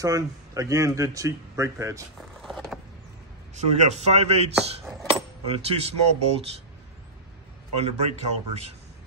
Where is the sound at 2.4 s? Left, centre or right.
Centre.